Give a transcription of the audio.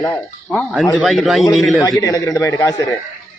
5 packet வாங்கி நீங்களே packet, எனக்கு 2 பாக்கெட் காசு தரு.